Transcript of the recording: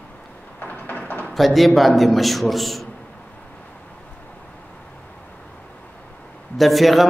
په دې باندې مشهور سو. د.